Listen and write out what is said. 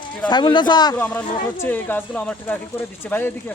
সাইফুল চাচা। আমরা লোড হচ্ছে, এই গাছগুলো আমরা ট্রাকে করে দিচ্ছি। ভাই, এদিকে।